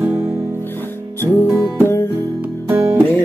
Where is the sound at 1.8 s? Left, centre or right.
Left.